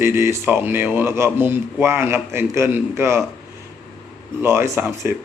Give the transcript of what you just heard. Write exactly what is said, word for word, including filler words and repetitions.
D สอง นิ้ว แล้วก็มุมกว้างครับ angle ก็ ร้อยสามสิบ